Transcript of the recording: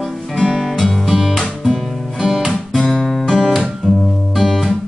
(no speech)